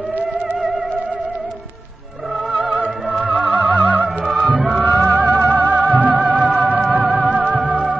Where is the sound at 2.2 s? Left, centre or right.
Centre.